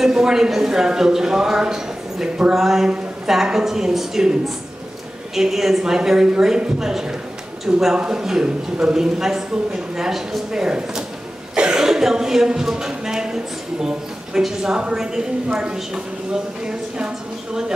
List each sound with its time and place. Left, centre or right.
0.0 s speech: centre